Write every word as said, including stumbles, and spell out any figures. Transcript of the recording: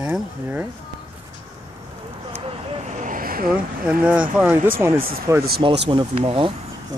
And here. So, and uh, finally, this one is probably the smallest one of them all.